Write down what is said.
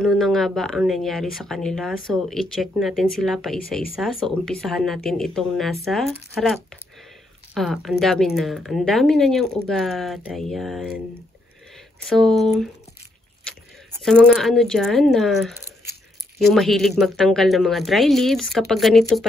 Ano na nga ba ang nangyari sa kanila? So, i-check natin sila pa isa-isa. So, umpisahan natin itong nasa harap. Ah, ang dami na. Ang dami na niyang ugat. Ayan. So, sa mga ano dyan na yung mahilig magtanggal ng mga dry leaves, kapag ganito pa